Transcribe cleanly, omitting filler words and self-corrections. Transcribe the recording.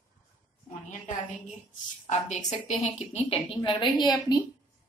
Onion डालेंगे। आप देख सकते हैं कितनी टेम्पटिंग लग रही है अपनी।